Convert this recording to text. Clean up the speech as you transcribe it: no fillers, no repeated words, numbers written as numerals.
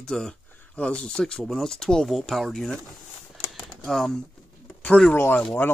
I thought this was 6 volt, but no, it's a 12 volt powered unit. Pretty reliable.